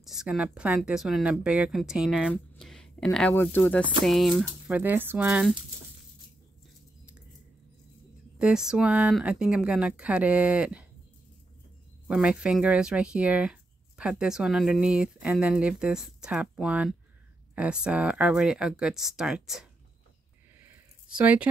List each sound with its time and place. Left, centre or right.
0.0 s speech: centre
8.4 s speech: centre
12.1 s speech: centre
20.6 s a sound: centre